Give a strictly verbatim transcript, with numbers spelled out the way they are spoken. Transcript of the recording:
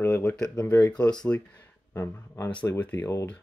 Really looked at them very closely. Um, honestly, with the old